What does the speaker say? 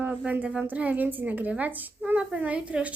Będę Wam trochę więcej nagrywać. No na pewno jutro jeszcze.